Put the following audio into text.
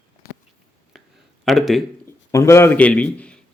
அடுத்து ஒன்பதாவது கேள்வி.